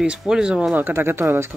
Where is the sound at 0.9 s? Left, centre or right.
Right.